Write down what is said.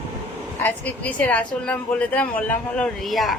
আজকে ক্রিসের আসল নাম বলে দিলাম, ওর নাম হলো রিয়া।